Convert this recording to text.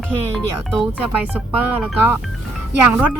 เค เดี๋ยวตุ๊กจะไปซุปเปอร์ แล้วก็ อย่างรวด